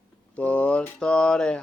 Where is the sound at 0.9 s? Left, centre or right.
Centre.